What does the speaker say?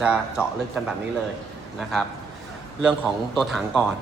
จะเจาะลึกกันแบบนี้เลยนะครับ เรื่องของตัวถังก่อน